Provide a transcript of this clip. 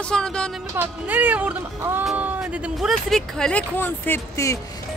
Sonra döndüm bir baktım, nereye vurdum? Aa dedim, burası bir kale konsepti.